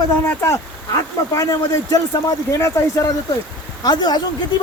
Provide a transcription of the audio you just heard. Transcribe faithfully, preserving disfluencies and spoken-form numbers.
धनाचा आत्म पाण्यामध्ये जलसमाधी घेण्याचा इशारा देतोय. अजून अजून किती?